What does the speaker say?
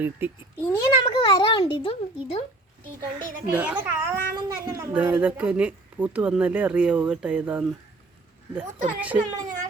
കിട്ടി. ഇനിയും നമുക്ക് വരാനുണ്ട്. ഇതും ഇതും കിട്ടിയിട്ടുണ്ട്. ഇതൊക്കെ ഏത് കളറാണെന്ന് തന്നെ നമ്മൾ ഇതൊക്കെ ഇനി പൂത്ത് വന്നാലേ അറിയാവൂ കേട്ടോ ഏതാന്ന്. ഇതാ കുറച്ച്. നമ്മൾ.